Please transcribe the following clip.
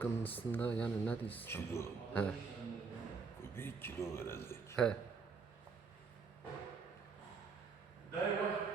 Hakkında yani ne diyorsun? Kilo. He. Bir kilo verecek. He.